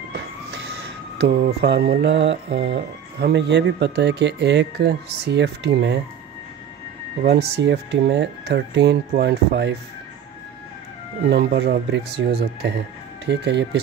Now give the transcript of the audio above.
तो फार्मूला हमें यह भी पता है कि एक CFT में, 1 CFT में 13.5 number of BRICS use होते हैं, ठीक है। ये।